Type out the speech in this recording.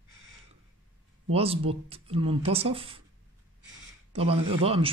واظبط المنتصف. طبعا الإضاءة مش.